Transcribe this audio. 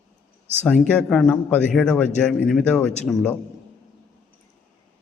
సంఖ్యాకాండం 17వ అధ్యాయం 8వ వచనంలో.